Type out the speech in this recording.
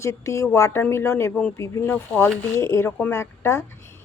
Watermelon এবং বিভিন্ন ফল দিয়ে এরকম একটা।